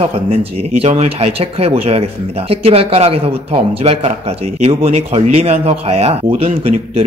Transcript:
걷는지 이 점을 잘 체크해 보셔야겠습니다. 새끼발가락에서부터 엄지발가락까지 이 부분이 걸리면서 가야 모든 근육들을